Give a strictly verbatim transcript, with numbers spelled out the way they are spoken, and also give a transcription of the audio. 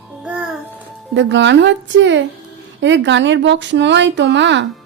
এটা গান হচ্ছে? এটা গানের বক্স নয় তো মা।